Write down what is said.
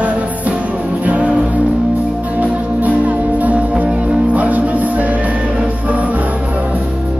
Sonhar, faz-me ser astronauta.